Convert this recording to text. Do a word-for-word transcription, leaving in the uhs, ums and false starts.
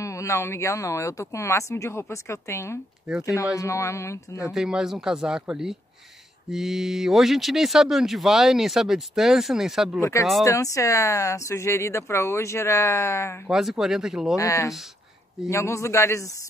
Não, Miguel não. Eu tô com o máximo de roupas que eu tenho. não, Eu tenho mais um, não é muito, não. Eu tenho mais um casaco ali. E hoje a gente nem sabe onde vai, nem sabe a distância, nem sabe o local. Porque A distância sugerida para hoje era quase quarenta quilômetros. É. E... Em alguns lugares.